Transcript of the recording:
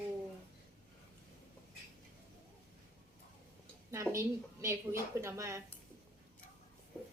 น้ำนี้แม่โควิดเพิ่นเอามา